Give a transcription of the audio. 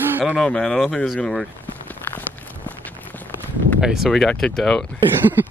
I don't know, man. I don't think this is going to work. All right, so we got kicked out.